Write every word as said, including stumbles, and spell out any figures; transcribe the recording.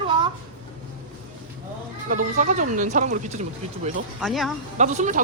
나 너무 싸가지 없는 사람으로 비춰지면 어떡해, 유튜브에서? 아니야. 나도 스물다섯.